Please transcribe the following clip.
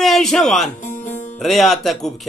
Şewan rêya te ku.